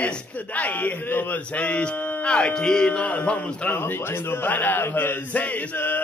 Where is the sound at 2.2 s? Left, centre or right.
Left.